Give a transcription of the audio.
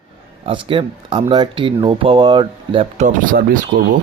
আজকে আমরা একটি নো পাওয়ার ল্যাপটপ সার্ভিস করব।